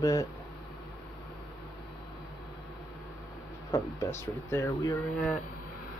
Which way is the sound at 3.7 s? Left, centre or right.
Centre.